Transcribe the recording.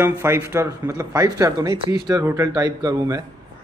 5 star, मतलब 5 star तो नहीं, 3 star hotel type का रूम है।